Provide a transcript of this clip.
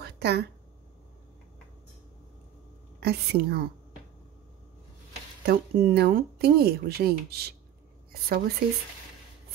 Cortar assim, ó. Então, não tem erro, gente. É só vocês.